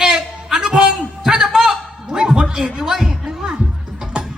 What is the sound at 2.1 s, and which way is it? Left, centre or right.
Music, right.